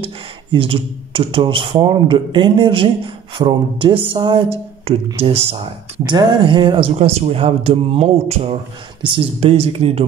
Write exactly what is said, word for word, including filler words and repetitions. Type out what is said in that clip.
Is to, to transform the energy from this side to this side. Then here, as you can see, we have the motor. This is basically the